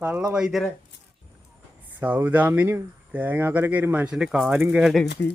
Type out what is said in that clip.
കള്ള വൈദ്യരെ സൗദാമിനും തേങ്ങാക്കൊലൊക്കെ ഒരു മനുഷ്യന്റെ കാലും കേടെടുത്തി.